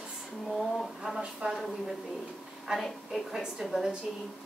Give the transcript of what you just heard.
More, how much further we would be. And it creates stability.